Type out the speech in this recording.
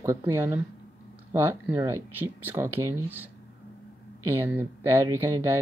Quickly on them a lot, and they're like cheap Skullcandies. And the battery kind of died.